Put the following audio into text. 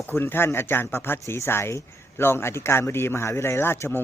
คุณท่านอาจารย์ประภัสศรีใส รองอธิการบดีมหาวิทยาลัยราชมง